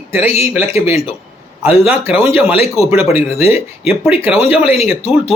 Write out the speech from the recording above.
திரையை விளக்க வேண்டும். அதுதான் கிரௌஞ்ச மலைக்கு ஒப்பிடப்படுகிறது. எப்படி கிரௌஞ்ச மலை நீங்கள் தூள்